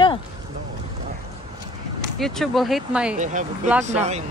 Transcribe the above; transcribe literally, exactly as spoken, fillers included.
Yeah. No. YouTube will hate my They have a big vlog now. Sign.